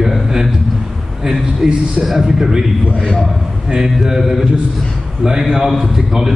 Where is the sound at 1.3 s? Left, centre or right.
Centre.